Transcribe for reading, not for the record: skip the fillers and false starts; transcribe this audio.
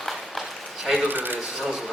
샤히도 배우의 수상소감.